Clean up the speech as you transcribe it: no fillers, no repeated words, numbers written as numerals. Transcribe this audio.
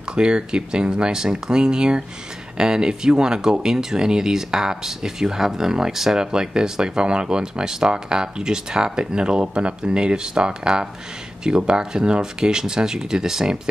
Clear, keep things nice and clean here. And if you want to go into any of these apps, if you have them like set up like this, like if I want to go into my stock app, you just tap it and it'll open up the native stock app. If you go back to the notification center, you can do the same thing.